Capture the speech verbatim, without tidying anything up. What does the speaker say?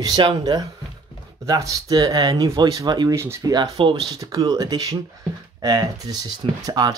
Sounder. That's the uh, new voice evacuation speaker. I thought it was just a cool addition uh, to the system to add.